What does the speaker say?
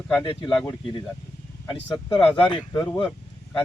कांद्याची लागवड केली जाते आणि 70,000 हेक्टरवर.